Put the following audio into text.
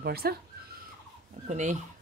पर्छ कुनै।